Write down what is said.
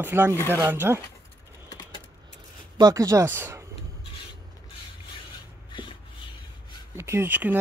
Falan gider anca. Bakacağız. 2-3 güne.